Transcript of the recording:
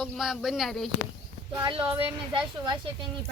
બ્લોગમાં બન્યા રહેજો. તો હાલો, હવે અમે જઈશું વાસેટીની.